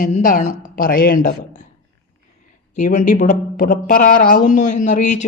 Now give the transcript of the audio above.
എന്താണ് പറയേണ്ടത്? തീവണ്ടി പുറപ്പെടാറാകുന്നു എന്നറിയിച്ചു.